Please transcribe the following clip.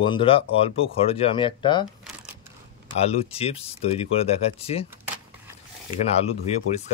বন্ধুরা, অল্প খরচে আমি একটা আলু চিপস তৈরি করে দেখাচ্ছি। এখানে আলু ধুয়ে পরিষ্কার।